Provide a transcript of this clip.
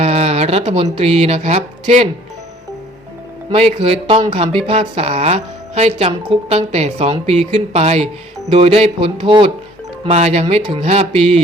รัฐมนตรีนะครับ เช่น ไม่เคยต้องคำพิพากษาให้จำคุกตั้งแต่ 2 ปีขึ้นไป โดยได้พ้นโทษมายังไม่ถึง 5 ปี